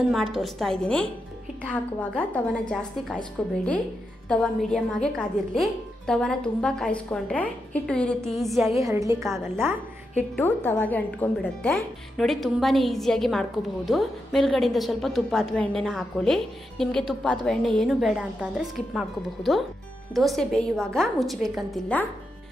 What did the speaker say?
ಮಾಡಿ ತೋರಿಸ್ತಾ ಇದ್ದೀನಿ. ಹಿಟ್ಟು ಹಾಕುವಾಗ ತವನ ಜಾಸ್ತಿ ಕಾಯಿಸ್ಕೋಬೇಡಿ, ತವ ಮೀಡಿಯಮ್ ಆಗಿ ಕಾದಿರಲಿ. ತವನ ತುಂಬ ಕಾಯಿಸ್ಕೊಂಡ್ರೆ ಹಿಟ್ಟು ಈ ರೀತಿ ಈಸಿಯಾಗಿ ಹರಡ್ಲಿಕ್ಕಾಗಲ್ಲ, ಹಿಟ್ಟು ತವಾಗೆ ಅಂಟ್ಕೊಂಡ್ಬಿಡುತ್ತೆ. ನೋಡಿ, ತುಂಬಾ ಈಸಿಯಾಗಿ ಮಾಡ್ಕೋಬಹುದು. ಮೇಲ್ಗಡೆಯಿಂದ ಸ್ವಲ್ಪ ತುಪ್ಪ ಅಥವಾ ಎಣ್ಣೆನ ಹಾಕ್ಕೊಳ್ಳಿ. ನಿಮಗೆ ತುಪ್ಪ ಅಥವಾ ಎಣ್ಣೆ ಏನು ಬೇಡ ಅಂತ ಅಂದರೆ ಸ್ಕಿಪ್ ಮಾಡ್ಕೋಬಹುದು. ದೋಸೆ ಬೇಯುವಾಗ ಮುಚ್ಚಬೇಕಂತಿಲ್ಲ.